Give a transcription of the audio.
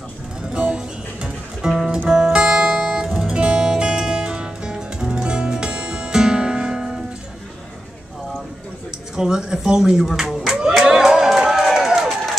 Something, I don't know. It's called If Only You Were Lonely. Yeah!